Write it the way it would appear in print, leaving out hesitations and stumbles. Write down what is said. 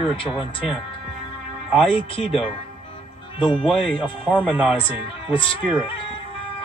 Spiritual intent. Aikido, the way of harmonizing with spirit.